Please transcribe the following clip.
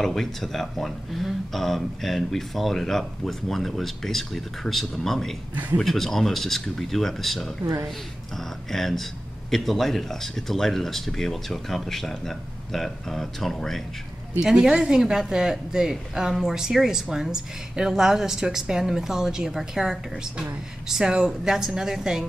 Of weight to that one. And we followed it up with one that was basically The Curse of the Mummy, which was almost a Scooby-Doo episode. Right. And it delighted us. It delighted us to be able to accomplish that in that tonal range. And the other thing about the more serious ones, it allows us to expand the mythology of our characters. Right. So that's another thing.